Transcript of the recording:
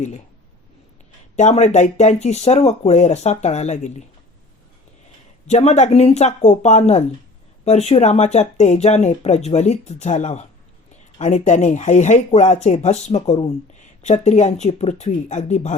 दिले. त्यामुळे दैत्यांची सर्व कुळे रसातळाला गेली. जमदग्नींचा कोपानल परशुरामाच्या तेजाने प्रज्वलित झाला आणि त्याने हैहय कुळाचे भस्म करून क्षत्रियांची पृथ्वी अगदी.